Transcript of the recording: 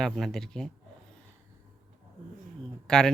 আপনাদেরকে। কারেন্ট।